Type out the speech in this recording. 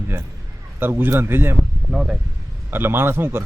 છે, તારું ગુજરાન થઈ જાય એમાં? ન થાય. એટલે માણસ શું કરે?